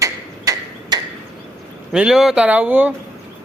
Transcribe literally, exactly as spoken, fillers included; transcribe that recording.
મિલો, તારે આવવું?